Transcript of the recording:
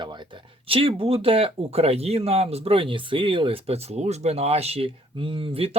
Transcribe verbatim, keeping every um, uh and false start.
Давайте. Чи буде Україна, Збройні сили, спецслужби наші м, вітати?